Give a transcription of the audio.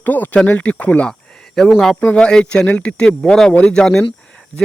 চ্যানেলটি খোলা এবং আপনারা এই চ্যানেলটিতে বরাবরই জানেন যে।